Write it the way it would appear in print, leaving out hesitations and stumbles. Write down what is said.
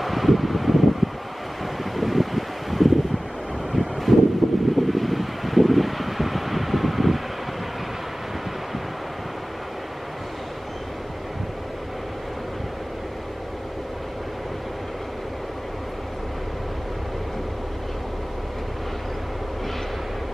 (no speech)